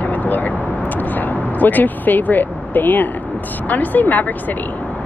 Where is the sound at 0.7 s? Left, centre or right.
Left.